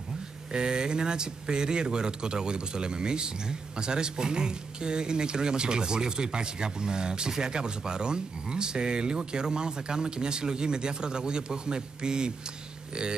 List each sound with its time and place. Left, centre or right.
0.5 s speech: right